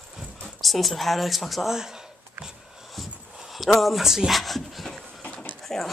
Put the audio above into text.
Since I've had Xbox Live. So yeah. Hang on.